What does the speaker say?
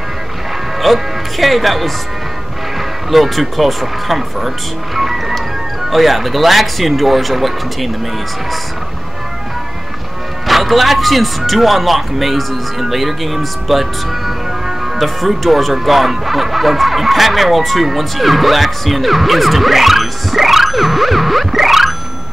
Okay, that was a little too close for comfort. Oh yeah, the Galaxian doors are what contain the mazes. Now, Galaxians do unlock mazes in later games, but the fruit doors are gone. In Pac-Man World 2, once you eat a Galaxian, instant maze.